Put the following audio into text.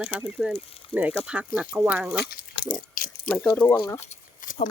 นะคะเพื่อนๆเหนื่อยก็พักหนักก็วางเนาะเนี่ยมันก็ร่วงเนาะ พอ